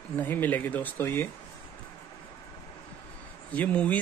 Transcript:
नहीं मिलेगी दोस्तों। ये मूवीज़।